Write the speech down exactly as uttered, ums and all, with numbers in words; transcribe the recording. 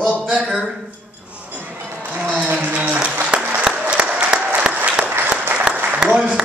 Walt Becker and uh, Roy.